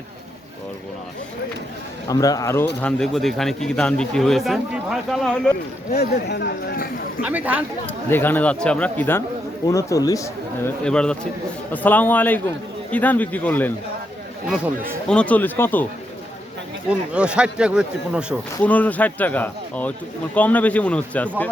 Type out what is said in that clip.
সর্বনাশ। আমরা আরো ধান দেখবো, এখানে কি কি ধান বিক্রি হয়েছে। যেখানে যাচ্ছে আমরা কি ধান 39। এবার যাচ্ছি। আসসালামু আলাইকুম, কি ধান বিক্রি করলেন? 39। 39। কত? 60 টাকা বেচছি, 1500। 1560 টাকা। ও, একটু কম না বেশি মনে হচ্ছে আজকে?